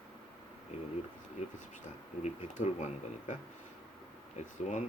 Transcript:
이거 이렇게 씁시다. 우리 벡터를 구하는 거니까 x1,